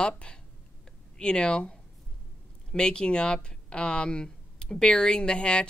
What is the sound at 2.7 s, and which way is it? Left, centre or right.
Speech, left.